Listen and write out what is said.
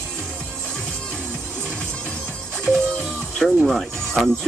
Turn right onto.